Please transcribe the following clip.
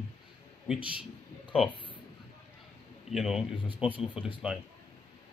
Which cuff, is responsible for this line.